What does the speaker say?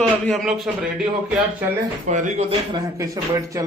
तो अभी हम लोग सब रेडी होके यार चले। परी को देख रहे हैं कैसे बैठ चल।